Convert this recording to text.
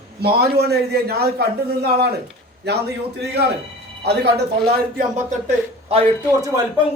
മാനുവാണ് എഴുതിയത്. ഞാൻ അത് കണ്ടു നിന്ന ആളാണ്. ഞാൻ യൂത്ത് ലീഗാണ്. അത് കണ്ട് 958 ആ 8 കുറച്ച് വലിപ്പം.